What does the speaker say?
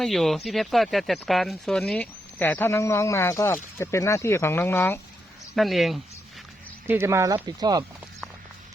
ไม่อยู่พี่เพชรก็จะจัดการโซนนี้ แต่ถ้าน้องๆมาก็จะเป็นหน้าที่ของน้องๆ นั่นเอง ที่จะมารับผิดชอบ